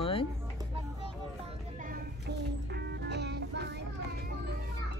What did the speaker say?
One.